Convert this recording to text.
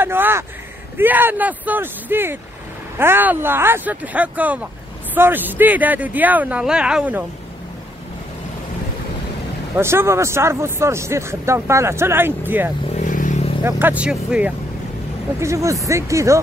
ديالنا السور الجديد. ها الله عاشت الحكومة، السور الجديد هادو ديالنا الله يعاونهم. وشوفوا باش تعرفوا السور الجديد خدام طالع حتى العين ديال، بقى تشوف فيا كيشوفوا الزين كيدوخ.